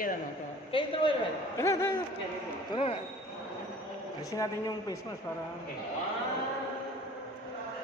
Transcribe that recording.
Ano to? Kayo dalawa yun. Tara, tara. Tara. Alisin natin yung face mask para... Okay. One.